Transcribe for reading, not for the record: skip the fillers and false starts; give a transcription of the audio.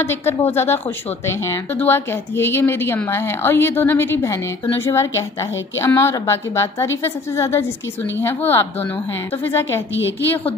देखकर बहुत ज्यादा खुश होते हैं। तो दुआ कहती है ये मेरी अम्मा है और ये दोनों मेरी बहनें। तो नौशेवार कहता है कि अम्मा और अब्बा के बाद तारीफें सबसे ज्यादा जिसकी सुनी है वो आप दोनों हैं। तो फिजा कहती है कि ये खुद।